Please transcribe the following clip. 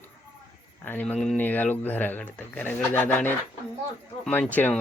आणि मग निघालो घराकडे. तर घराकडे जाता आणि मंचुरियन.